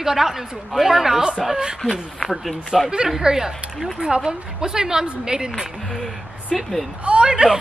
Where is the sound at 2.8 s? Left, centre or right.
Centre.